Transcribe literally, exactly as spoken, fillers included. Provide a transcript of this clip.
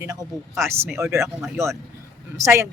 Din ako bukas. May order ako ngayon. Mm, sayang.